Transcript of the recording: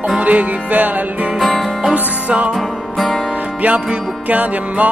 On dérive vers la lune, on se sent bien plus beau qu'un diamant.